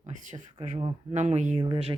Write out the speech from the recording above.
Ось зараз покажу вам на мої лежаки.